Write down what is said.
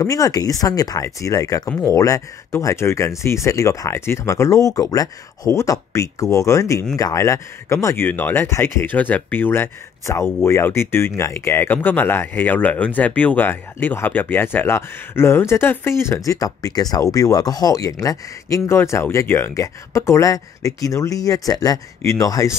咁應該係幾新嘅牌子嚟㗎。咁我呢都係最近先識呢個牌子，同埋個 logo 呢好特別嘅喎。究竟點解呢？咁啊，原來呢睇其中一隻錶呢就會有啲端倪嘅。咁今日啊係有兩隻錶㗎，呢個盒入邊一隻啦，兩隻都係非常之特別嘅手錶啊。個殼型呢應該就一樣嘅，不過呢，你見到呢一隻呢，原來係。